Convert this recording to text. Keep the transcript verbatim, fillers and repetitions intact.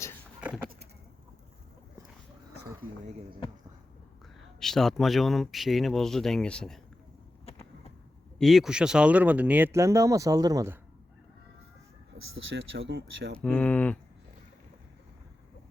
Sanki yürümeye gelecek artık. İşte atmaca onun şeyini bozdu, dengesini. İyi kuşa saldırmadı. Niyetlendi ama saldırmadı. Islık şey çaldım, şey yaptım. Hmm.